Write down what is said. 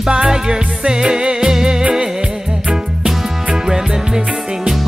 By yourself, reminiscing.